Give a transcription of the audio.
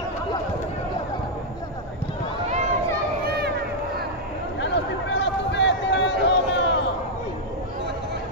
Hienosti pelattu Veeti ja.